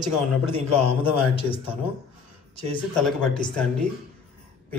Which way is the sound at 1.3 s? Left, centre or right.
Centre.